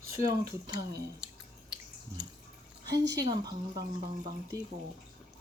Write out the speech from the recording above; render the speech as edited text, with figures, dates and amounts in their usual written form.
수영 두 탕에 1시간 방방방방 뛰고.